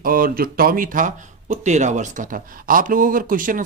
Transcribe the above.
और जो टॉमी था वो 13 वर्ष का था। आप लोगों को अगर क्वेश्चन।